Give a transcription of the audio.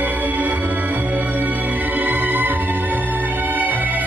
(no speech)